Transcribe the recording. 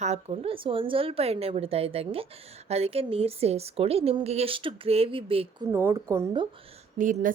ಹಾಕ್ಕೊಂಡು, ಸೊ ಒಂದು ಸ್ವಲ್ಪ ಎಣ್ಣೆ ಬಿಡ್ತಾ ಇದ್ದಂಗೆ ಅದಕ್ಕೆ ನೀರು ಸೇರಿಸ್ಕೊಳ್ಳಿ. ನಿಮಗೆ ಎಷ್ಟು ಗ್ರೇವಿ ಬೇಕು ನೋಡಿಕೊಂಡು ನೀರನ್ನ.